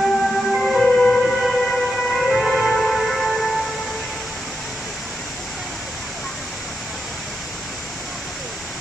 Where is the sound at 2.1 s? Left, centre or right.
Centre.